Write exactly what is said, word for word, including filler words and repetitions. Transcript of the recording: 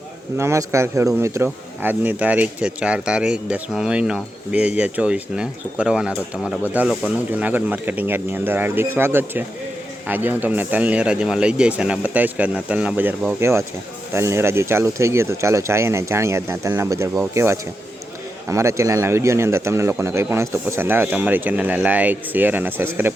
નમસ્કાર ખેડૂત મિત્રો, આજની તારીખ છે ચાર તારીખ દસમો મહિનો બે હજાર ચોવીસને શુક્રવારના રોજ તમારા બધા લોકોનું જુનાગઢ માર્કેટિંગ યાર્ડની અંદર હાર્દિક સ્વાગત છે. આજે હું તમને તલની હરાજીમાં લઈ જઈશ અને બતાવીશ કે આજના તલના બજાર ભાવ કેવા છે. તલની હરાજી ચાલુ થઈ ગઈ, તો ચાલો જઈએ અને જાણીએ આજના તલના બજાર ભાવ કેવા છે. અમારા ચેનલના વિડીયોની અંદર તમને લોકોને કંઈ પણ વસ્તુ પસંદ આવે તો અમારી ચેનલને લાઇક, શેર અને સબસ્ક્રાઈબ.